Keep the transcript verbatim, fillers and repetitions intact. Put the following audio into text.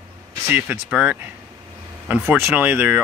See if it's burnt. Unfortunately, there